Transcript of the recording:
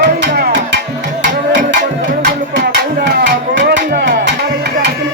Govinda.